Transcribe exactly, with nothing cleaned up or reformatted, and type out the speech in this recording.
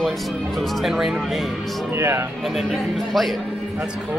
Choice. So it's ten random games. Yeah. And then you can just play it. That's cool.